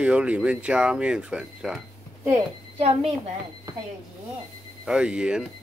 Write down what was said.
油里面加面粉是吧？对，加面粉，还有盐。还有盐。